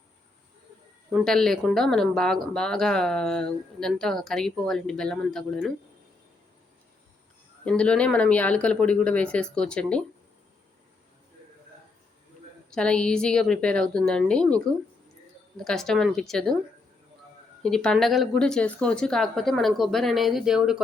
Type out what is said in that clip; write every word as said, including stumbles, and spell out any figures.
ఉంటలు లేకుండా మనం బాగా బాగా ఇదంతా కరిగిపోవాలండి బెల్లం అంతా కూడాను. ఇందులోనే మనం యాలకుల పొడి కూడా వేసేసుకోవచ్చండి. చాలా ఈజీగా ప్రిపేర్ అవుతుందండి, మీకు కష్టం అనిపించదు. ఇది పండగలకు కూడా చేసుకోవచ్చు. కాకపోతే మనం కొబ్బరి అనేది దేవుడి.